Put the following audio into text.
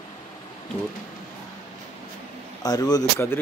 60 கதிர்.